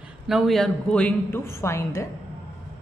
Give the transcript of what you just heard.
Now we are going to find the